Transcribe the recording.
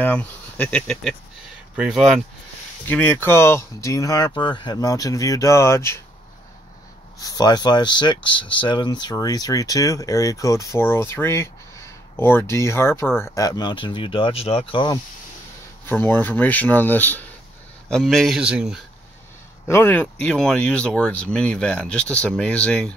Pretty fun. Give me a call, Dean Harper at Mountain View Dodge, 556-7332, area code 403, or dharper@mountainviewdodge.com for more information on this amazing, I don't even want to use the words minivan, just this amazing